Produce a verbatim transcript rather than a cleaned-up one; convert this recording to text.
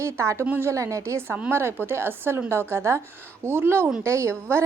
ఈ తాటి ముంజలు అనేటివి సమ్మర్ అయిపోతే అస్సలు ఉండవు కదా. ఊర్లో ఉంటే ఎవరు.